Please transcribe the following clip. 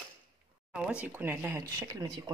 هو تيكون على هذا الشكل، ما تيكون.